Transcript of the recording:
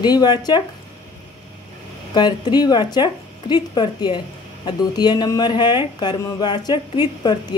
कर्तृवाचक कृत प्रत्यय। और द्वितीय नंबर है कर्मवाचक कृत प्रत्यय।